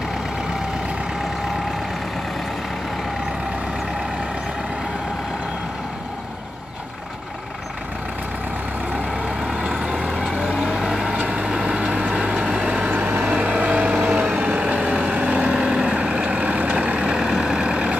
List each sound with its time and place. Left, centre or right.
9.6 s vehicle: centre
13.0 s vehicle: right
14.6 s vehicle: centre
14.9 s vehicle: right
17.1 s vehicle: centre